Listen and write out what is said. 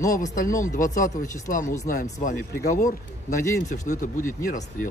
Ну а в остальном 20 числа мы узнаем с вами приговор. Надеемся, что это будет не расстрел.